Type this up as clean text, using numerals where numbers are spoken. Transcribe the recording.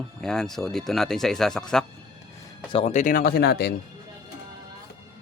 Ayan, so dito natin siya isasaksak. So kung titingnan kasi natin,